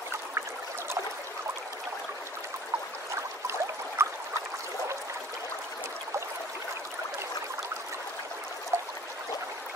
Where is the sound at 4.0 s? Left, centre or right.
Right.